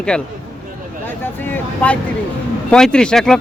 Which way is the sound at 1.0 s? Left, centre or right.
Centre.